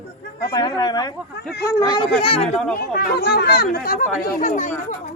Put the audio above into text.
เข้าไปข้างในไหม ข้างในที่แรก เราก็ออกมา พวกเราห้ามนะจ๊ะเข้าไปข้างในพวกเรา